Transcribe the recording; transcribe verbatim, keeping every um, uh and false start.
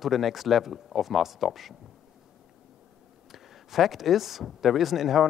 To the next level of mass adoption. Fact is, there is an inherent